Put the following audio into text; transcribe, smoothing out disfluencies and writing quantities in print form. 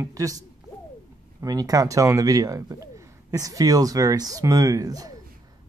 Just, I mean, you can't tell in the video, but this feels very smooth.